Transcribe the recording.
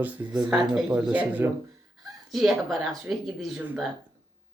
Sizlerle yine Zaten paylaşacağım. yiyemiyorum. Şey yaparak şuraya gidin şuradan.